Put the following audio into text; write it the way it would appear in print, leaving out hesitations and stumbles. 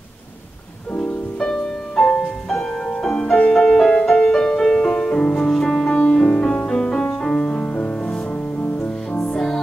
(no speech)